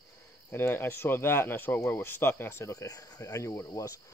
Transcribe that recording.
And then I saw that, and I saw where it was stuck, and I said, okay, I knew what it was.